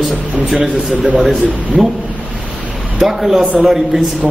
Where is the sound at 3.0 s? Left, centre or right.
Centre.